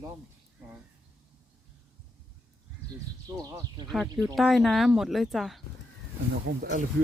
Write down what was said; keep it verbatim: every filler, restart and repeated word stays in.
Land. Maar het is zo hard ผักอยู่ใต้น้ำหมดเลยจ้ะ En dan rond elf uur.